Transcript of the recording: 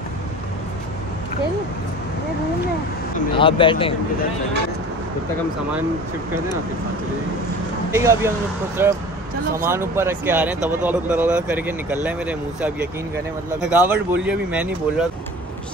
आप बैठे हैं जब तक हम सामान शिफ्ट कर देना, फिर साथ चले जाएंगे। ठीक है, अभी हम लोग सामान ऊपर रख के आ रहे हैं, तब तो करके निकल रहे हैं मेरे मुंह से। आप यकीन करें, मतलब थकावट बोल रही है, अभी मैं नहीं बोल रहा।